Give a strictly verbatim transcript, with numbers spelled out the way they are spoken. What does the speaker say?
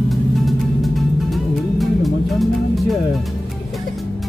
Urin ini macam mana sih ya?